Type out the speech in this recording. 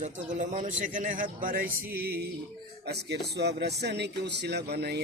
যতগুলো মানুষ এখানে হাত বাড়াইছি, আজকের সোয়াব রাসানিকে উসিলা বানাই।